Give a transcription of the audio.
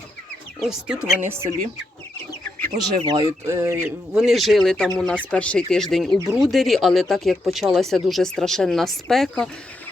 Ось тут вони собі поживають. Вони жили там у нас перший тиждень у брудері, але так як почалася дуже страшенна спека,